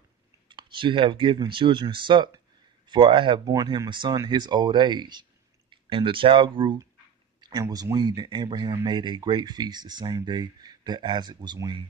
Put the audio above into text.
should have given children suck? For I have borne him a son in his old age. And the child grew and was weaned, and Abraham made a great feast the same day that Isaac was weaned.